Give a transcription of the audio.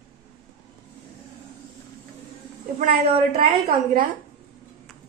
இப்போ நான் இதை ஒரு ட்ரையல் காமிக்கிறேன்.